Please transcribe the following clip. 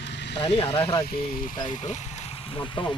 కానీ అరెకరాకి ఈ ప్యాకెట్ మొత్తం.